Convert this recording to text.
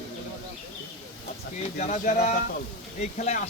আজকে যারা যারা এই খেলায়।